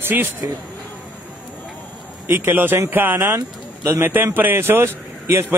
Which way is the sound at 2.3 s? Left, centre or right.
Right.